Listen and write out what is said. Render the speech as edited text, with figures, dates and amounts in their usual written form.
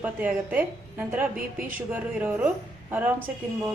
ಉತ್ಪತ್ತಿಯಾಗುತ್ತೆ. ನಂತರ BP, sugar ಇರೋರು ಆರಾಮ್ಸೆ ತಿನ್ಬೋದು.